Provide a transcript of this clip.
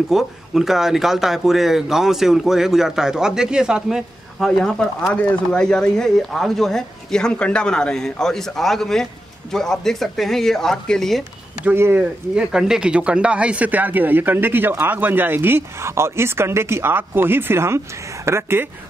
उनको उनका निकालता है, पूरे गांव से उनको ये गुजारता है। तो आप देखिए साथ में, हाँ, यहाँ पर आग सुलगाई जा रही है। ये आग जो है ये हम कंडा बना रहे हैं और इस आग में जो आप देख सकते हैं ये आग के लिए जो ये कंडे की जो कंडा है इससे तैयार किया, ये कंडे की जब आग बन जाएगी और इस कंडे की आग को ही फिर हम रख के।